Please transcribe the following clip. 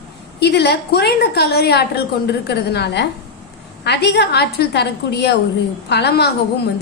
இதுல குறைந்த கலோரி ஆற்றல் கொண்டிருக்கிறதுனால அதிக ஆற்றல் தரக்கூடிய ஒரு பழமாகவும் வந்து.